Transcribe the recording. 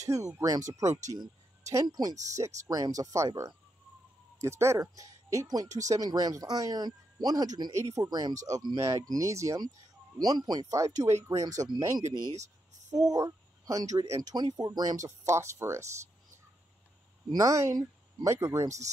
2 grams of protein, 10.6 grams of fiber. Gets better. 8.27 grams of iron, 184 grams of magnesium, 1.528 grams of manganese, 424 grams of phosphorus, 9 micrograms of